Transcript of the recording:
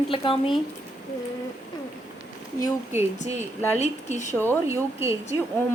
காமி. UKG Lalit Kishore UKG.